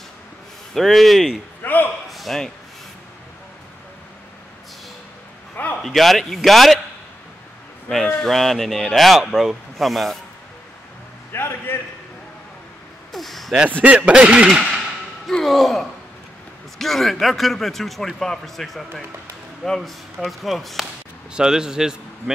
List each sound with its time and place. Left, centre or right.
0.7 s a man's voice: centre
1.6 s a man's voice: left
2.0 s a sound: centre
5.8 s a man's voice: centre
8.2 s a man's voice: centre
11.3 s a man's voice: left
13.1 s a sound: centre
13.7 s speech: right
14.5 s a man's voice: centre